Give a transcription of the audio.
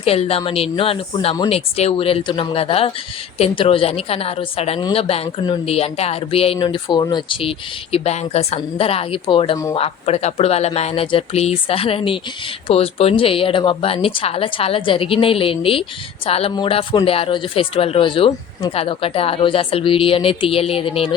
వెళ్దామని ఎన్నో అనుకున్నాము. నెక్స్ట్ డే ఊరు వెళ్తున్నాం కదా 10th రోజు అని. కానీ ఆ రోజు సడన్గా బ్యాంక్ నుండి, అంటే RBI నుండి ఫోన్ వచ్చి ఈ బ్యాంకర్స్ అందరు ఆగిపోవడము, అప్పటికప్పుడు వాళ్ళ manager please sir అని పోస్ట్పోన్ చేయడం, అబ్బా అన్నీ చాలా చాలా జరిగినాయి లేండి. చాలా మూడ్ ఆఫ్ ఉండే ఆ రోజు, ఫెస్టివల్ రోజు. ఇంకా అదొకటి, ఆ రోజు అసలు వీడియోనే తీయలేదు నేను.